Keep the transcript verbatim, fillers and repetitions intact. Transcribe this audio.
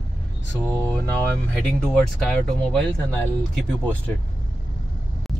So now I'm heading towards Sky Automobiles and I'll keep you posted.